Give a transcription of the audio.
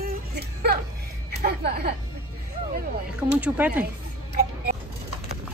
Es como un chupete.